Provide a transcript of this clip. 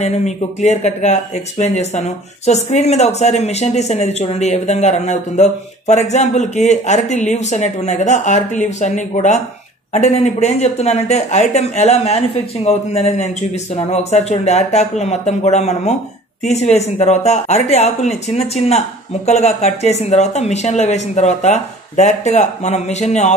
నేను మీకు క్లియర్ కట్గా ఎక్స్ప్లెయిన్ చేస్తాను. సో స్క్రీన్ మీద ఒకసారి మిషనరీస్ అనేది చూడండి ఏ విధంగా రన్ అవుతుందో. ఫర్ ఎగ్జాంపుల్కి అరటి లీవ్స్ అనేటివి ఉన్నాయి కదా, అరటి లీవ్స్ అన్ని కూడా అంటే నేను ఇప్పుడు ఏం చెప్తున్నానంటే ఐటెం ఎలా మ్యానుఫ్యాక్చరింగ్ అవుతుంది అనేది నేను చూపిస్తున్నాను. ఒకసారి చూడండి, అరటి ఆకులను మొత్తం కూడా మనము తీసివేసిన తర్వాత అరటి ఆకుల్ని చిన్న చిన్న ముక్కలుగా కట్ చేసిన తర్వాత మిషన్లో వేసిన తర్వాత డైరెక్ట్గా మనం మిషన్ని